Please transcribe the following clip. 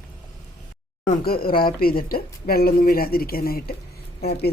നമുക്ക് റാപ്പ് ചെയ്തിട്ട് വെള്ളമൊന്നും വീഴാതിരിക്കാനായിട്ട് റാപ്പ് ചെയ്ത്.